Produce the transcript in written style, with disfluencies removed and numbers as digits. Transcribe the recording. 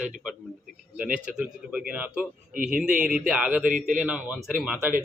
Department Ganesh Chaturthi ಬಗ್ಗೆ ಆಯ್ತು, ಈ ಹಿಂದೆ ಈ ರೀತಿ ಆಗದ ರೀತಿಯಲ್ಲಿ ನಾವು ಒಂದ್ಸರಿ ಮಾತಾಡಿದ್ವಿ.